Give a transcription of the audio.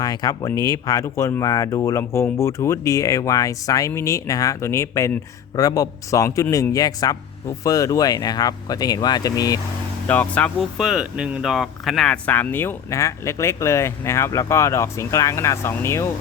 ครับวันนี้พาทุกคนมาดูลำโพงบลูทูธ DIY ไซส์มินินะฮะตัวนี้เป็นระบบ 2.1 แยกซับวูเฟอร์ด้วยนะครับ ก็จะเห็นว่าจะมีดอกซับวูเฟอร์1ดอกขนาด 3 นิ้วนะฮะเล็กๆเลยนะครับ แล้วก็ดอกเสียงกลางขนาด 2 นิ้ว